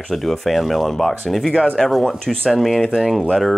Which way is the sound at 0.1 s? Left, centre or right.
Centre.